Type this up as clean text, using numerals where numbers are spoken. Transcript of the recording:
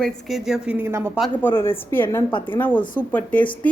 KGF. இன்றைக்கி நம்ம பார்க்க போகிற ரெசிபி என்னன்னு பார்த்தீங்கன்னா, ஒரு சூப்பர் டேஸ்டி.